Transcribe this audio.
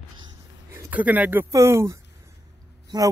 Cooking that good food. My